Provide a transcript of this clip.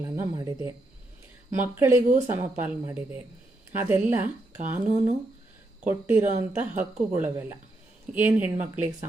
ಮಾಡಿದೆ, ಮಕ್ಕಳಿಗೂ ಸಮಪಾಲು ಮಾಡಿದೆ. ಅದೆಲ್ಲ ಕಾನೂನು ಕೊಟ್ಟಿರೋಂಥ ಹಕ್ಕುಗಳವೆಲ್ಲ. ಏನು ಹೆಣ್ಮಕ್ಳಿಗೆ.